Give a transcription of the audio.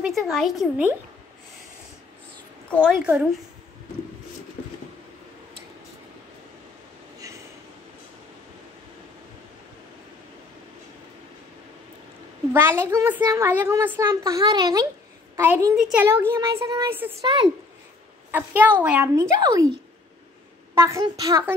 अभी तक आई क्यों नहीं? कॉल करूं। वालेकुम अस्सलाम, वालेकुम अस्सलाम। कहाँ रह गई? कह रही थी चलोगी हमारे साथ हमारे ससुराल। अब क्या हो गया, आप नहीं जाओगी? Parking fucking.